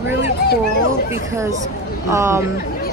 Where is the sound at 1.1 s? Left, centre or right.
Centre.